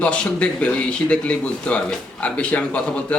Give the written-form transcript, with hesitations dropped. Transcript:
দর্শক দেখবে, ওই ইসি দেখলেই বুঝতে পারবে। আর বেশি আমি কথা বলতে।